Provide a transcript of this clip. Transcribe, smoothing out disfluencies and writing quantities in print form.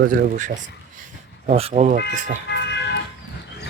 জুড়ে বসে আছে, আমার সরম লাগতেছে।